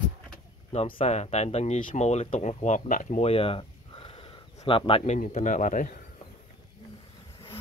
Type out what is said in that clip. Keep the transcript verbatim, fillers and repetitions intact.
នាំសាតែមិនដឹងញីឈ្មោលទុកមកគ្រាប់ដាក់ជាមួយស្លាប់ដាច់មិញទៅណាបាត់ហើយ។